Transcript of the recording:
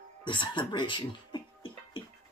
The celebration.